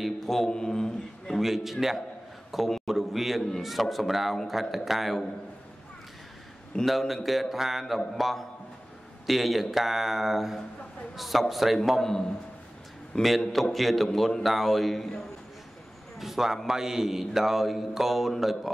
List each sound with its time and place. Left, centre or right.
0.0 s a man's voice: centre
1.4 s a man's voice: centre
6.9 s a man's voice: centre
12.0 s a man's voice: centre
13.5 s a man's voice: centre